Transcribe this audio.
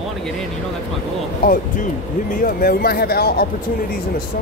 Want to get in, you know, that's my goal. Oh, dude, hit me up, man. We might have our opportunities in the summer.